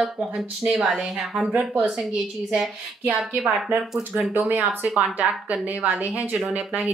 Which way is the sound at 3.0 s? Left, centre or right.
Right.